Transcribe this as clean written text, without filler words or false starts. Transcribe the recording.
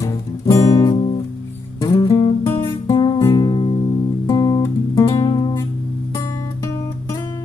(no speech)